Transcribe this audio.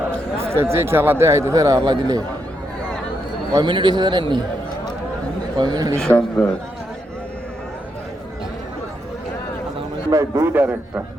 আজকে যে খেলা দেখাইতেছে আল্লাহ দিলে। কয় মিনিট হয়েছে জানেননি? কয় মিনিট হয়েছে? সুন্দর ভাই, দুইটার একটা।